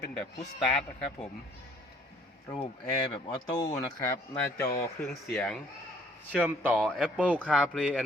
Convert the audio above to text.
เป็นแบบ Push Start นะครับผม ระบบแอร์แบบออโต้นะครับ หน้าจอเครื่องเสียง เชื่อมต่อ Apple CarPlay.